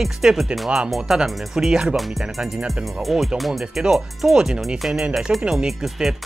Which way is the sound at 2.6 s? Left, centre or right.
Centre.